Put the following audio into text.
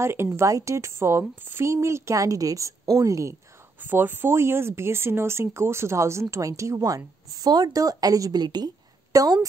Are invited from female candidates only for 4 years BSc Nursing course 2021. For the eligibility, terms.